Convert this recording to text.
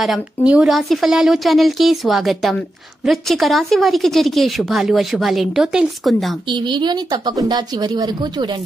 New రాశి ఫలాలు channel కి స్వాగతం. వృశ్చిక రాశి వారికి జరిగే శుభాలు అశుభాలేంటో తెలుసుకుందాం. ఈ వీడియోని తప్పకుండా చివరి వరకు చూడండి.